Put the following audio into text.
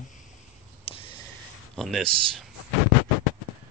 On this.